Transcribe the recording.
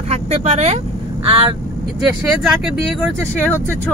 থাকতে পারে। আর যে সে যাকে বিয়ে করেছে সে হচ্ছে।